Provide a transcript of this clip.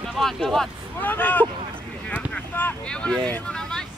Yeah.